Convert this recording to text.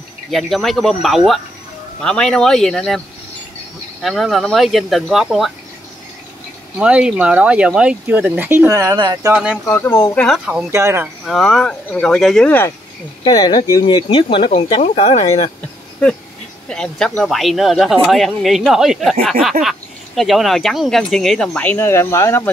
Dành cho mấy cái bơm bầu á. Mà mấy nó mới gì nè anh em. Em nói là nó mới trên từng con ốc luôn á. Mới mà đó giờ mới chưa từng thấy luôn. Nè, cho anh em coi cái bô cái hết hồn chơi nè. Đó, gọi ra dưới rồi. Cái này nó chịu nhiệt nhất mà nó còn trắng cỡ này nè. Em sắp nó bậy nữa rồi đó, thôi em nghĩ nói. Cái chỗ nào trắng em suy nghĩ tầm bậy nữa rồi em mở nắp.